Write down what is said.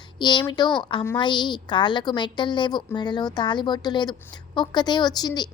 ఏమిటో అమ్మాయి కాళ్లకు మెట్టలు లేవు, మెడలో తాలిబొట్టు లేదు, ఒక్కతే వచ్చింది.